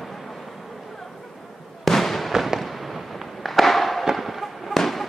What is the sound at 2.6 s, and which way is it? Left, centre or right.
Fireworks, centre.